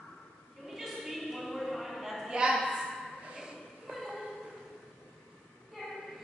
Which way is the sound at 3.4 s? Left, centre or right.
Centre.